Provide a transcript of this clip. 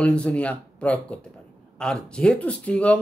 কলিনসোনিয়া প্রয়োগ করতে পারি। আর যেহেতু স্ত্রী